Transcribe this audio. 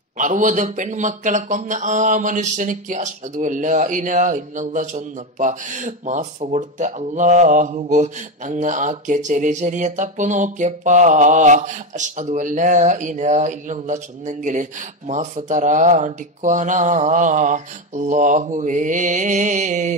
60 പെൺമക്കളെ കൊന്ന ആ മനുഷ്യനിക്ക് അഷ്ഹദു അല്ലാ ഇലാഹ ഇല്ലല്ലാഹ് ചൊന്നപ്പ മാഫ് കൊടുത്ത അല്ലാഹു നങ്ങ ആക്കിയ ചെറിയ ചെറിയ തപ്പ് നോക്കിയപ്പാ അഷ്ഹദു അല്ലാ ഇലാഹ ഇല്ലല്ലാഹ് ചൊന്നെങ്കിൽ മാഫ് തരാണ്ടിക്കുവാനാ അല്ലാഹുവേ.